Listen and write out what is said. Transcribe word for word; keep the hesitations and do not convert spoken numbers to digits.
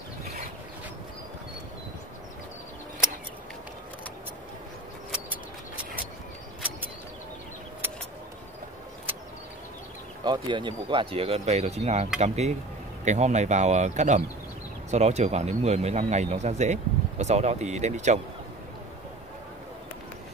Đó thì nhiệm vụ các bạn chỉ cần về đó chính là cắm cái cành hom này vào cát ẩm, sau đó chờ khoảng đến mười mười lăm ngày nó ra rễ và sau đó thì đem đi trồng.